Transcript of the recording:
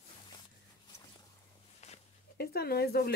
Esta no es doble.